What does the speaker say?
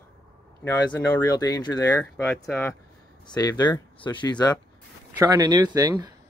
You know, I was in no real danger there, but saved her, so she's up. Trying a new thing.